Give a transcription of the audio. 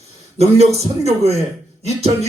능력 선교교회.